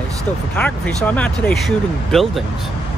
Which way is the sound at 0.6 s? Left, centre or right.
Centre.